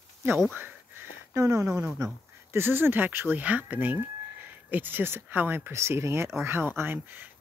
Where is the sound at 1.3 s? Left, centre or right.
Right.